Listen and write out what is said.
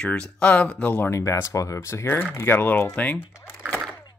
Of the learning basketball hoop. So here you got a little thing.